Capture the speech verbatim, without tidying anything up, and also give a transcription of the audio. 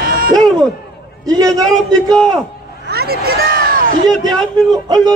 여러분, 이게 나라입니까? 아닙니다. 이게 대한민국 언론.